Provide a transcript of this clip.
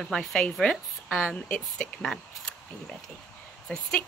Of my favourites, it's Stickman. Are you ready? So Stick.